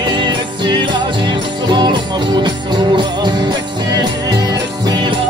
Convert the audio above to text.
E si la, si fosse palomma putesse vulà. E si li, e si la,